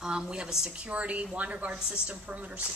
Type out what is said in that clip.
We have a security WanderGuard system, perimeter